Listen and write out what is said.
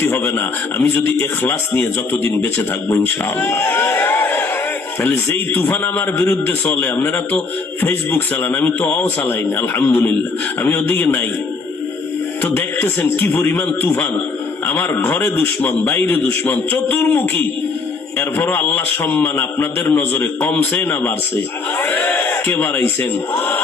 হবে না আমি যদি ইখলাস নিয়ে যতদিন বেঁচে থাকবো ইনশাআল্লাহ। তাহলে যেই তুফান আমার বিরুদ্ধে চলে, আপনারা তো ফেসবুক চালান, আমি তো অও চালাই না, আলহামদুলিল্লাহ, আমি ওদিকে নাই। তো দেখতেছেন কি পরিমাণ তুফান, আমার ঘরে দুশ্মন, বাইরে দুশ্মন, চতুর্মুখী। এরপরও আল্লাহ সম্মান আপনাদের নজরে কমছে না বাড়ছে? কে বাড়াইছেন?